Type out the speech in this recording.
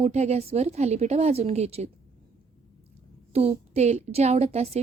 मोठ्या गॅसवर थालीपीठं भाजून घ्यायचे. तूप, तेल जे आवडत असेल.